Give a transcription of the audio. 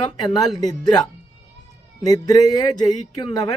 എന്നാൽ നിദ്ര. നിദ്രയെ ജയിക്കുന്നവൻ.